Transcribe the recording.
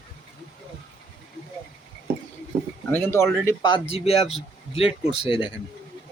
আমি কিন্তু already 5 GB apps delete করছি, এই দেখেন।